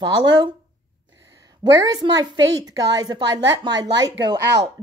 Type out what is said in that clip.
Follow? Where is my faith, guys, if I let my light go out?